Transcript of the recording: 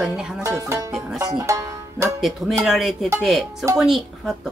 にね、話をするっていう話になって止められてて、そこにファッと。